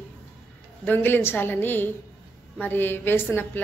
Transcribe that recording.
దొంగిలించాలని మరి వేసిన.